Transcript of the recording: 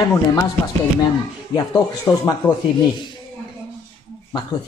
Εμάς μας περιμένουν. Γι' αυτό ο Χριστός μακροθυμεί. Μακροθυμεί.